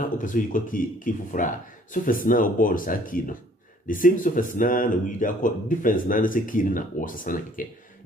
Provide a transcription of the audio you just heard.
Wopɛ sɛ woyi kɔ key foforɔ a, solfas na wobɔɔ no saa key no, the same solfas na woyi de akɔ. Difference na ne sɛ key no na wɔsesa no kɛkɛ.